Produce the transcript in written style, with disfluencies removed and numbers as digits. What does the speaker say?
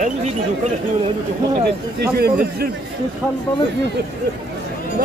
هادو تيدوزو كان حنا هادو تيجيونا من الجنب. تيتخلطوا.